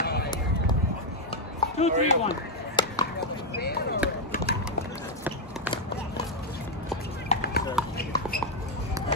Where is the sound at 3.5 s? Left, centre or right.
Left.